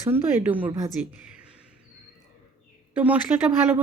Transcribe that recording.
এই ডুমুর ভাজি। তো মশলাটা ভালোভাবে।